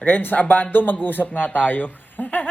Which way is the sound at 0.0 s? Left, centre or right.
Left.